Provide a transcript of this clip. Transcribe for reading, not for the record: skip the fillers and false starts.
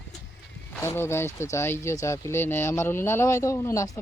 ચલો ગાઈસ, તો ચા આવી ગયો, ચા પી લઈને અમારે ઓલું ના લવાય તો ઓલો નાસ્તો.